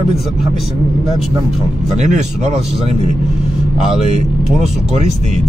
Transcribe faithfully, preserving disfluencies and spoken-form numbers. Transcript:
Biti, a mislim, neću, ne, zanimljivi su, normalno su zanimljivi, ali puno su korisniji.